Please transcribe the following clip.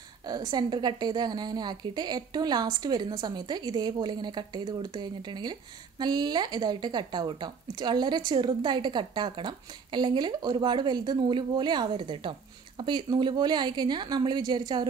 Centre cut ചെയ്ത് അങ്ങനെ അങ്ങനെ ആക്കിയിട്ട് ഏറ്റവും ലാസ്റ്റ് വരുന്ന സമയത്ത് ഇതേപോലെ ഇങ്ങനെ കട്ട് ചെയ്ത് കൊടുത്തു കഴിഞ്ഞിട്ടുണ്ടെങ്കിൽ നല്ല ഇതായിട്ട് കട്ടാവും കേട്ടോ. വളരെ ചെറുതായിട്ട് കട്ടാക്കണം, അല്ലെങ്കിൽ ഒരുപാട് വലുത് നൂല് പോലെ ആവരുത് കേട്ടോ. അപ്പോൾ ഈ നൂല് പോലെ ആയിക്കഴിഞ്ഞാൽ നമ്മൾ വിചാരിച്ച ആ ഒരു